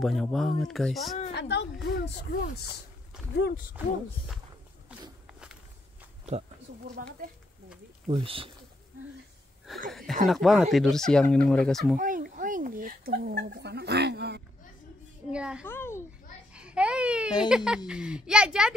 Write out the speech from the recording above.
Banyak banget, guys. Atau grunts, grunts, grunts, grunts. Tak. Subur banget ya. Wih. Enak banget tidur siang ini mereka semua. Oing, oing gitu, bukan. Ya. Hey. Hey. Ya, jadi.